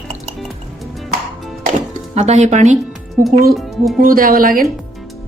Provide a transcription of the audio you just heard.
आता हे पाणी उकळू द्यावं लागेल.